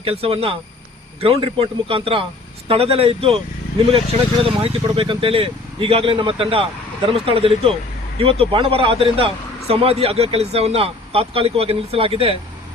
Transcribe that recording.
ಕೆಲಸವನ್ನ ground report ಮುಖಾಂತರ ಸ್ಥಳದಲ್ಲೇ ಇದ್ದು ನಿಮಗೆ ಕ್ಷಣ ಕ್ಷಣದ ಮಾಹಿತಿ ಕೊಡಬೇಕಂತೇಳಿ ಈಗಾಗಲೇ ನಮ್ಮ ತಂಡ ಧರ್ಮಸ್ಥಳದಲ್ಲಿದ್ದು, ಇವತ್ತು ಭಾನುವಾರ ಆದ್ದರಿಂದ ಸಮಾಧಿ ಅಗೆಯುವ ಕೆಲಸವನ್ನ ತಾತ್ಕಾಲಿಕವಾಗಿ ನಿಲ್ಲಿಸಲಾಗಿದೆ.